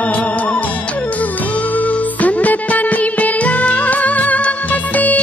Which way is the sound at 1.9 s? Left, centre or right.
Left.